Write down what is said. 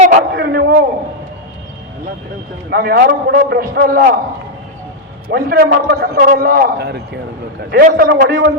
ಮಾಡ್ತೀರಿ ನೀವು? ನಾವು ಯಾರು ಕೂಡ ಭ್ರಷ್ಟರಲ್ಲ, ವಂಚನೆ ಮಾಡ್ತಕ್ಕಂಥವ್ರಲ್ಲ, ದೇಶನ ಒಡೆಯುವಂತ.